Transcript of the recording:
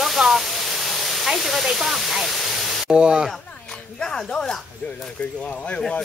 嗰個睇住個地方係。哇！而家行咗去啦。行咗去啦，佢話：哎，我。